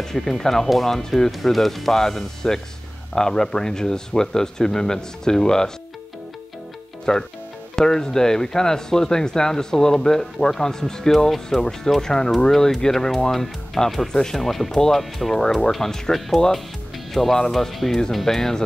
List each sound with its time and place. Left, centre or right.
0.0 s speech: centre
7.1 s speech: centre
15.4 s speech: centre